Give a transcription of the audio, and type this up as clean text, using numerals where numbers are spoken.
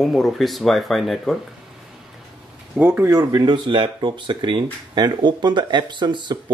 Home or office Wi-Fi network. Go to your Windows laptop screen and open the Epson